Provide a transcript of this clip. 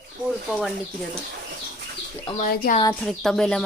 ફૂલ પવન નીકળ્યો હતો. અમારે જ્યાં થોડીક તબેલામાં.